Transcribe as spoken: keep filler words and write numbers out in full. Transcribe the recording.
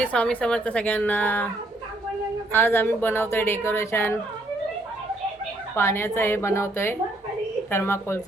स्वामी समर्थ सगळ्यांना. आज आम्ही बनवतोय डेकोरेशन, पाण्याचं हे बनवतोय थर्माकोलचं.